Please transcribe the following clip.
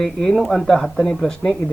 ಏನು ಅಂತ 10ನೇ ಪ್ರಶ್ನೆ ಇದೆ.